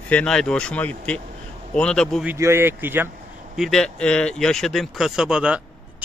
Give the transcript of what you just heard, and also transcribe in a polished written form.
Fenaydı, hoşuma gitti. Onu da bu videoya ekleyeceğim. Bir de yaşadığım kasabada.